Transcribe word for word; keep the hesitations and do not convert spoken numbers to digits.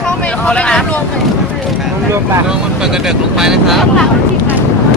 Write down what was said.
เอาแล้วนะ รวมไป ลงมันเปิดกระเดิกลงไปนะครับ